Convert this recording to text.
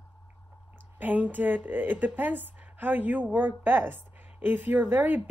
Paint it. It depends how you work best. If you're very